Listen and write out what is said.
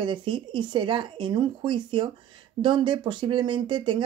Decir y será en un juicio donde posiblemente tenga.